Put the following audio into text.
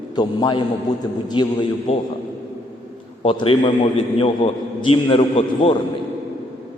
То маємо бути будівлею Бога. Отримаємо від Нього дім нерукотворний.